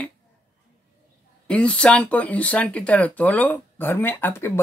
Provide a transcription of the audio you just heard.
इंसान को इंसान की तरह तोलो। घर में आपके।